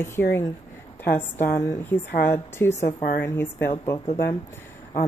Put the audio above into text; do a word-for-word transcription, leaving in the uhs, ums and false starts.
Hearing test done. He's had two so far and he's failed both of them. On